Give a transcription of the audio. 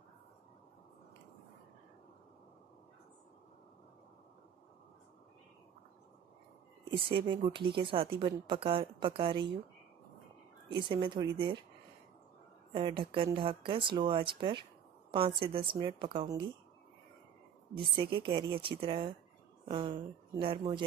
इसे मैं गुठली के साथ ही पका रही हूँ। इसे मैं थोड़ी देर ढक्कन ढक कर स्लो आंच पर 5 से 10 मिनट पकाऊंगी, जिससे कि कैरी अच्छी तरह नरम हो जाए।